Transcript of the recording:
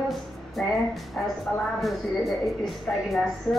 Né? As palavras de estagnação.